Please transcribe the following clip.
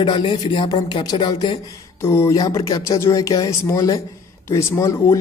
डालें, फिर यहाँ पर हम कैप्चा डालते हैं। तो यहाँ पर कैप्चा जो है क्या है, स्मॉल है, तो स्मॉल ओ।